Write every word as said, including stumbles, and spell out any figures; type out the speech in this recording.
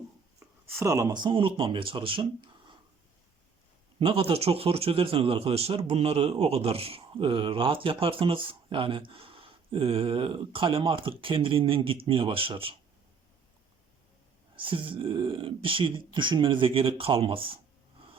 Sıralamasını unutmamaya çalışın. Ne kadar çok soru çözerseniz arkadaşlar bunları o kadar e, rahat yaparsınız. Yani e, kalem artık kendiliğinden gitmeye başlar. Siz e, bir şey düşünmenize gerek kalmaz.